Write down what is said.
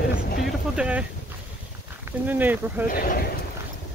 It's a beautiful day in the neighborhood.